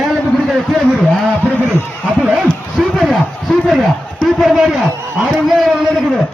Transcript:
மேல இருந்து பிடிக்காத, கீழே பிடி. அப்படி பிடி, அப்படி. சூப்பர்யா, சூப்பர்யா, சூப்பர் மாதிரியா. அருமையா இருக்குது.